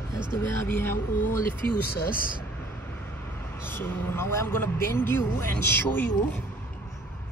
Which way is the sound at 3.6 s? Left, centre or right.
Centre.